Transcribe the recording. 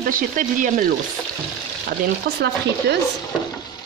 باش يطيب ليا من الوسط. غادي نقص la friteuse.